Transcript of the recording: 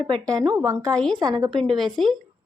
పెట్టాను. వంకాయ శనగపిండి వేసి.